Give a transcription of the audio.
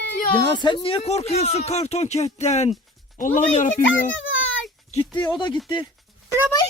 Ya sen niye korkuyorsun Karton Cat'ten? Allah'ım yarabbim ya. Gitti, o da gitti. Arabayı.